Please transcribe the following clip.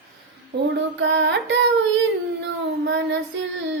ಹುಡುಕಾಟವು ಇನ್ನು ಮನಸ್ಸಿಲ್ಲ.